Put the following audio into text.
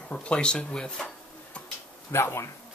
Replace it with that one.